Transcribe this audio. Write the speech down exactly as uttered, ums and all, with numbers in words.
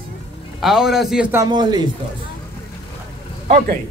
Ahora sí estamos listos. Ok.